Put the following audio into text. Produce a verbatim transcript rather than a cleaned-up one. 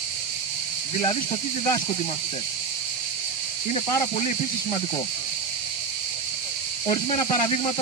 Δηλαδή στο τι διδάσκονται οι μαθητές. Είναι πάρα πολύ επίσης σημαντικό. Ορισμένα παραδείγματα.